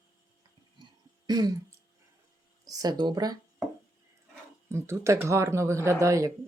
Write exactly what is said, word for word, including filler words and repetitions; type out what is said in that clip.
Все добре. Тут так гарно виглядає, як.